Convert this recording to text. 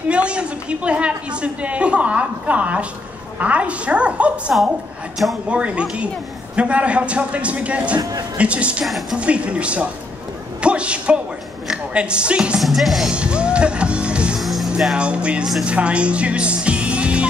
Millions of people happy someday. Aw, gosh. I sure hope so. Don't worry, Mickey. No matter how tough things may get, you just gotta believe in yourself. Push forward and seize the day. Now is the time to seize.